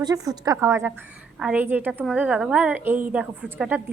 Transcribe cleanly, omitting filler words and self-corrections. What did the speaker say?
বসে ফুচকা খাওয়া যাক। আর এই যে এটা তোমাদের দাদাভাই, আর এই দেখো ফুচকাটা।